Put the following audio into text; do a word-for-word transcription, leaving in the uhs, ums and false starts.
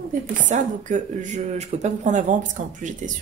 J'ai fait ça, donc euh, je ne pouvais pas vous prendre avant parce qu'en plus j'étais sur